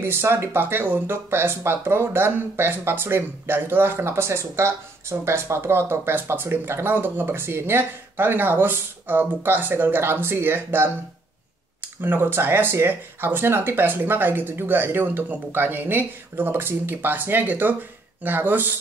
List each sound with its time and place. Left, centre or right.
0.0 s speech: right
12.0 s speech: right